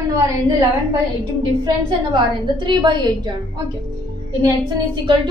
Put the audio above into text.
എന്ന് പറയുന്നത് 11 by 8-ഉം difference എന്ന് പറയുന്നത് 3 ബൈ 8 ആണ്. ഓക്കെ, ഇനി xn is equal to.